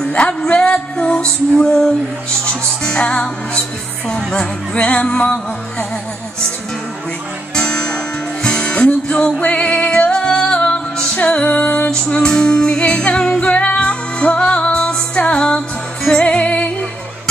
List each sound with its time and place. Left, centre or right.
0.1 s music: centre
7.5 s music: centre